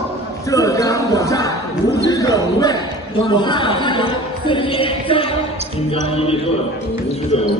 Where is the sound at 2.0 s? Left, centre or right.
Centre.